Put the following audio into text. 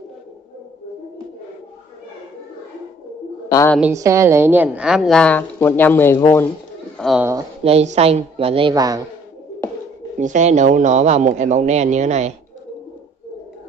Mình sẽ lấy điện áp ra 110V ở dây xanh và dây vàng. Mình sẽ nấu nó vào một cái bóng đèn như thế này.